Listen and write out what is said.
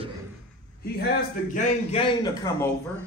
He has the gang gang to come over.